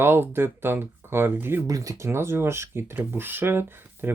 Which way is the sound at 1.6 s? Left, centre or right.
Right.